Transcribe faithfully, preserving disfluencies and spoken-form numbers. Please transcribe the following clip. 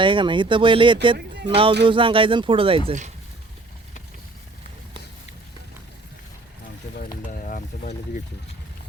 आहे का नाही? इथं बैल येतात, नाव बिव सांगायचं आणि पुढं जायचं. आमच्या बैल आमच्या बैलाची घेतली.